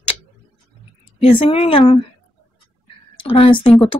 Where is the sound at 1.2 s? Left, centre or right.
Left.